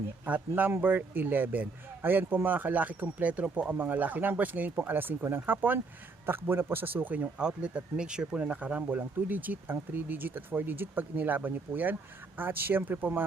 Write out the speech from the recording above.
At number 11. Ayan po mga kalaki, kompleto na po ang mga lucky numbers. Ngayon pong alas 5 ng hapon. Takbo na po sa suki yung outlet at make sure po na nakarambol ang 2 digit, ang 3 digit at 4 digit pag inilaban niyo po yan. At syempre po mga